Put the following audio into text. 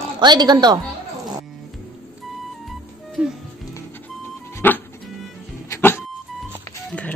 Oi Diganto.